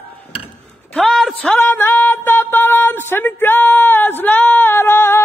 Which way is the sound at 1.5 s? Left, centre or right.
Left.